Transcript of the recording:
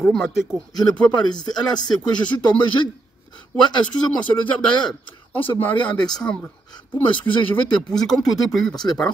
Mateko. Je ne pouvais pas résister. Elle a secoué, je suis tombé. Ouais, excusez-moi, c'est le diable. D'ailleurs, on se marie en décembre. Pour m'excuser, je vais t'épouser comme tout était prévu. Parce que les parents